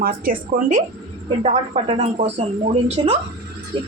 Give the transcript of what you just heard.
Mark చేసుకోండి. ఈ dot పట్టడం కోసం 3 ఇంచులు.